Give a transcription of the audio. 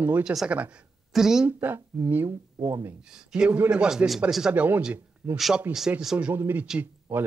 Noite é sacanagem. 30 mil homens. Eu vi um negócio desse, parecia, sabe aonde? Num shopping center em São João do Meriti. Olha.